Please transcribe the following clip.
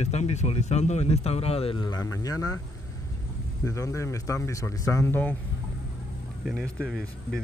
Están visualizando en esta hora de la mañana? ¿De dónde me están visualizando en este video?